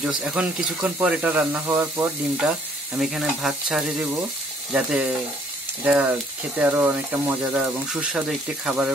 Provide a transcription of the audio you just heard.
এখন কিছুক্ষণ পর এটা রান্না হওয়ার পর ডিমটা আমি এখানে ভাত ছাড়িয়ে দেব, যাতে এটা খেতে আরো অনেকটা মজাদার এবং সুস্বাদু একটি খাবারের।